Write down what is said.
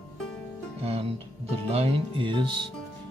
And the line is